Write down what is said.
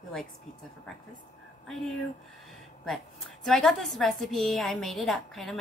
Who likes pizza for breakfast? I do. But so I got this recipe. I made it up kind of.